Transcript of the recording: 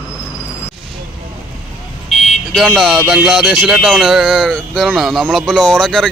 ഇത് കണ്ട ബംഗ്ലാദേശിലെ ടൗൺ ഇതാണ്. നമ്മളപ്പോൾ ലോഡൊക്കെ.